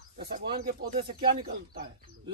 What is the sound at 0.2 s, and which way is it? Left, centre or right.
Speech, right.